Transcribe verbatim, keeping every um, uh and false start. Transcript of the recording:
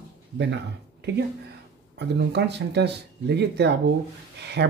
ᱵᱮᱱᱟᱜᱼᱟ, ᱴᱷᱤᱠ ᱜᱮᱭᱟ। ᱟᱫᱚ ᱱᱚᱝᱠᱟᱱ ᱥᱮᱱᱴᱮᱱᱥ ᱞᱟᱹᱜᱤᱫ ᱛᱮ ᱟᱵᱚ ᱦᱮᱵ।